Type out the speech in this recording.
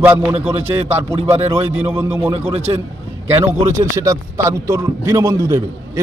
মনে করেছে, তার পরিবারের হয়ে দীনবন্ধু মনে করেছেন, কেন করেছেন সেটা তার উত্তর দীনবন্ধু দেবে।